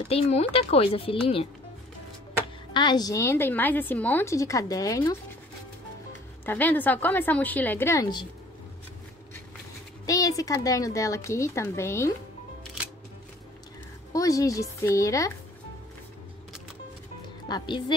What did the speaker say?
Tem muita coisa, filhinha. A agenda e mais esse monte de caderno. Tá vendo só como essa mochila é grande? Tem esse caderno dela aqui também. O giz de cera. Lapiseira.